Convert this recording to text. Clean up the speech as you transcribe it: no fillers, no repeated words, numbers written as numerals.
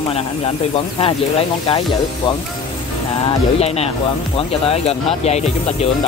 Rồi nè, anh Phi quấn ha, giữ lấy ngón cái giữ quấn, giữ dây nè, quấn quấn cho tới gần hết dây thì chúng ta chườn.